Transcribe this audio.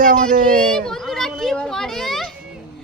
আমাদের। বন্ধুরা কি পরে?